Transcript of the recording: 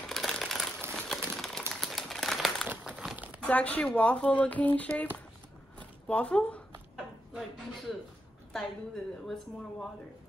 It's actually waffle looking shape. Waffle? Like, 就是 diluted it with more water.